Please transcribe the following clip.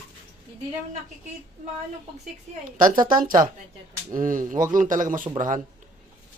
Hindi naman nakikita maano pag sexy ay. Tansya-tansya. Tansya, tansya. Wag lang talaga masubrahan.